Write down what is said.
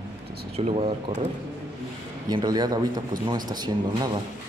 Entonces yo le voy a dar correr y en realidad ahorita pues no está haciendo nada.